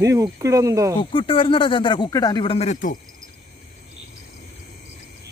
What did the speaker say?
നീ ഹുക്കിടാന്നുണ്ടോ? ഹുക്കിട്ട് വരുന്നടാ ചന്ദ്ര, ഹുക്കിടാൻ ഇവിടം വരെ എത്തൂ.